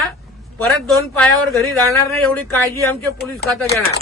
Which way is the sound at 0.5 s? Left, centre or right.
Centre.